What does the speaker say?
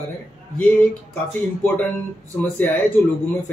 ये एक काफ़ी इम्पोर्टेंट समस्या है जो लोगों में।